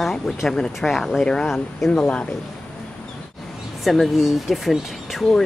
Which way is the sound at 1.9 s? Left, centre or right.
Left.